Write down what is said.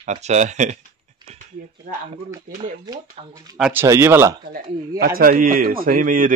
अच्छा है। ये पूरा अंगूर पहले बहुत अंगूर। अच्छा, ये वाला। अच्छा, ये सही में ये।